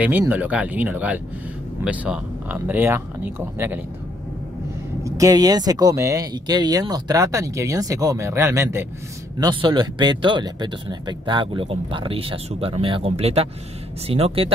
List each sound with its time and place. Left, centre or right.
0.0 s speech: centre
5.0 s speech: centre